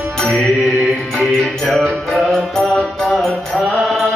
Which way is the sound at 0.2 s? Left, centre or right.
Centre.